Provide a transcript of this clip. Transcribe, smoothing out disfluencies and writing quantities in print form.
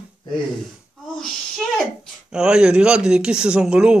Ehi. Oh shit! Ma voglio ricordati che questi sono.